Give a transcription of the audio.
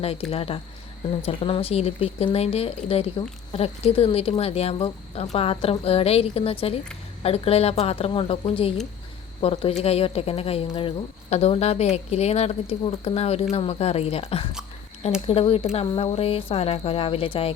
ഉണ്ടായിട്ടില്ല കേട്ടോ. എന്നും ചിലപ്പോൾ നമ്മൾ ശീലിപ്പിക്കുന്നതിന്റെ ഇതായിരിക്കും. കറക്റ്റ് തിന്നിട്ട് മതിയാകുമ്പോൾ ആ പാത്രം എവിടെ ഇരിക്കുന്ന വെച്ചാൽ അടുക്കളയിൽ ആ പാത്രം കൊണ്ടുവെക്കുകയും ചെയ്യും. പുറത്ത് വെച്ച് കൈ ഒറ്റയ്ക്ക് തന്നെ കൈയും കഴുകും. അതുകൊണ്ട് ആ ബാക്കിലേ നടന്നിട്ട് കൊടുക്കുന്ന ആ ഒരു നമുക്കറിയില്ല. എനിക്കിവിടെ വീട്ടിൽ നിന്ന് അമ്മ കുറേ സാധനമാക്കും രാവിലെ ചായ.